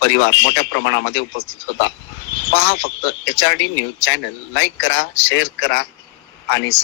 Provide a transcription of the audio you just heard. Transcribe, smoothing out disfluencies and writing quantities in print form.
परिवार मोठ्या प्रमाणामध्ये उपस्थित होता. पहा फक्त HRD news channel. Like करा, शेअर करा आणि.